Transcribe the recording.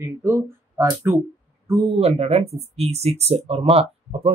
Into 2, 256 வருமா? அப்புறம்.